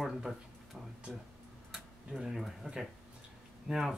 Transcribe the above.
Important, but I like to do it anyway. Okay. Now